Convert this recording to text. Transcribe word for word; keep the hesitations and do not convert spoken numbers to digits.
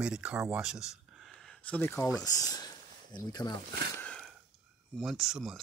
Car washes. So they call us, and we come out once a month.